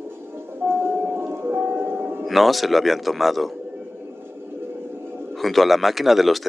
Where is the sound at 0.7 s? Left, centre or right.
Right.